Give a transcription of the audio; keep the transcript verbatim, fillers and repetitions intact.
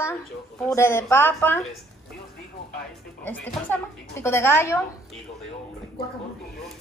Puré de papa. Este, ¿cómo se llama? Pico de gallo.